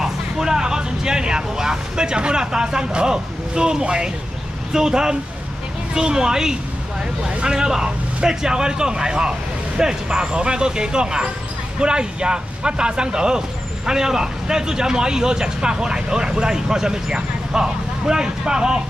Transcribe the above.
不啦，我剩这尔无啊，欲食不啦，打送就好，煮糜、煮汤、煮麻薏，按呢好无？欲食我跟你讲来吼，买100块，莫阁加讲啊。不啦鱼啊，啊打送就好，按呢好无？咱煮食麻薏好食，100块来就好来，不啦鱼看啥物食？吼，不啦鱼100块。